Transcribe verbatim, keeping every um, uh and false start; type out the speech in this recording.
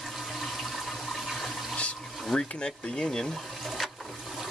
Just reconnect the union.